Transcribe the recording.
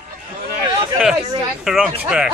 Wrong track.